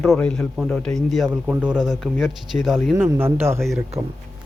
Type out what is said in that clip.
ரயில்கள் போன்றவற்றை இந்தியாவில் கொண்டு வருவதற்கு முயற்சி செய்தால் இன்னும் நன்றாக இருக்கும்.